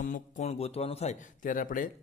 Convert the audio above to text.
કોણ ગોતવાનો થાય ત્યારે આપણે.